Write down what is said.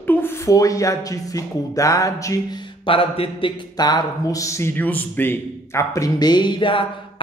Foi a dificuldade para detectarmos Sirius B, a primeira